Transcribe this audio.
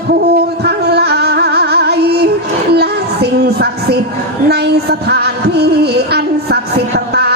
ภูมิทั้งหลาย และสิ่งศักดิ์สิทธิ์ในสถานที่อันศักดิ์สิทธิ์ต่างๆ